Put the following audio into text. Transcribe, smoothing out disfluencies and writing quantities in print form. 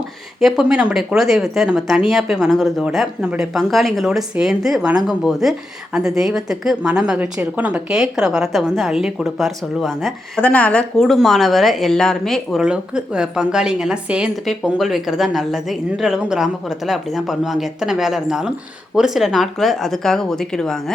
எப்போவுமே நம்முடைய குலதெய்வத்தை நம்ம தனியாக போய் வணங்குறதோட நம்மளுடைய பங்காளிங்களோடு சேர்ந்து வணங்கும் போது அந்த தெய்வத்துக்கு மன மகிழ்ச்சி இருக்கும். நம்ம கேட்குற வரத்தை வந்து அள்ளி கொடுப்பார் சொல்லுவாங்க. அதனால் கூடுமானவரை எல்லாருமே ஓரளவுக்கு பங்காளிங்கெல்லாம் சேர்ந்து போய் பொங்கல் வைக்கிறது தான் நல்லது. இன்றளவும் கிராமப்புறத்தில் அப்படி தான் பண்ணுவாங்க. எத்தனை வேலை இருந்தாலும் ஒரு சில நாட்களை அதுக்காக ஒதுக்கிடுவாங்க.